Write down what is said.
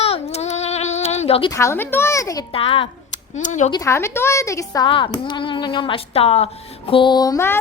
여기 다음에 또 와야 되겠다. 여기 다음에 또 와야 되겠어. 맛있다. 고맙.